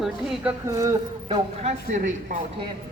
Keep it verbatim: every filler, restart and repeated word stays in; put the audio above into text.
พื้นที่ก็คือดงฮาสิริ Mountain.